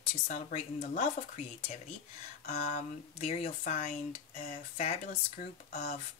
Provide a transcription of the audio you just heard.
To celebrating the love of creativity. There you'll find a fabulous group of